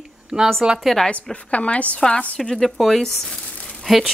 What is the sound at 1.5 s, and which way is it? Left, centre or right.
Speech, left.